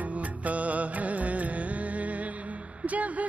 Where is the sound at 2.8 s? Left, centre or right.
Right.